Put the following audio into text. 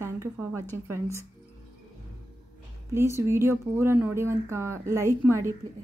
Thank you for watching, friends. Please video ಪೂರ ನೋಡಿ, ಒಂದು ಲೈಕ್ ಮಾಡಿ.